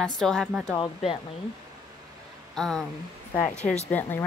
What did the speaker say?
I still have my dog Bentlee. In fact, here's Bentlee.